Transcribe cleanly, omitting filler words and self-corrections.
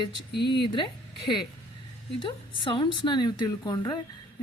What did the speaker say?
CHE ಇದ್ದರೆ ಖೆ. ಇದು ಸೌಂಡ್ಸ್ನ ನೀವು ತಿಳ್ಕೊಂಡ್ರೆ.